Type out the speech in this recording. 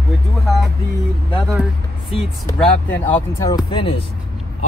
We do have the leather seats wrapped in Alcantara finish.